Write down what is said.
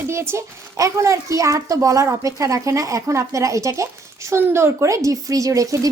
দিয়েছি। এখন আর কি, আর তো বলার অপেক্ষা রাখে না। এখন আপনারা এটাকে সুন্দর করে ডিপ ফ্রিজে রেখে দিবেন।